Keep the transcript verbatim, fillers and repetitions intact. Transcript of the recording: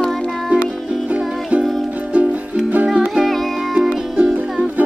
(no speech)